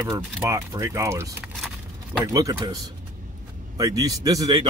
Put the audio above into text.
Ever bought for $8. Like, look at this. Like, this is $8.